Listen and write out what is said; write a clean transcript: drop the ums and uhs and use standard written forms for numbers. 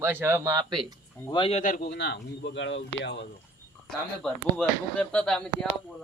બસ હવે માપે. ઊંઘવા ગયો તાર કોક ના ઊંઘ બગાડવા ઉડી આવો છો. તમે ભરભુ ભરભુ કરતા હતા, અમે ત્યાં બોલા.